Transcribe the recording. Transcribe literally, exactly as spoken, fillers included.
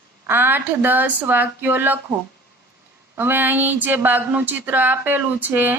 આઠ દસ વાક્યો લખો. હવે અહીં જે બાગનું ચિત્ર આપેલું છે.